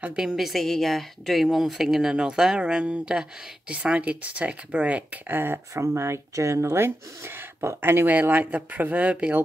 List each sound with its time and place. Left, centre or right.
0.0 s a woman's voice: centre